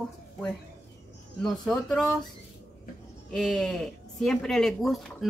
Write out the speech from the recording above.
Pues nosotros siempre les gusta.